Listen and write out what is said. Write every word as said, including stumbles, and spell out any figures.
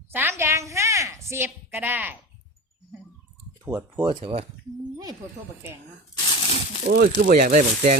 สามอย่างห้าสิบก็ได้ ปวดพัวใช่ปะ ไม่พูดพวกบักแตงเนาะ โอ้ย คือบ่อยากได้บักแตง